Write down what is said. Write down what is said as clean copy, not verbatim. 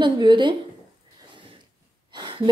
Würde,